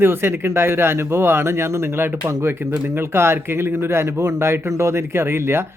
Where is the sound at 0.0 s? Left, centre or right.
Right.